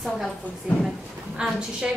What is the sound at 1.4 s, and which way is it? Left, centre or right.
Speech, centre.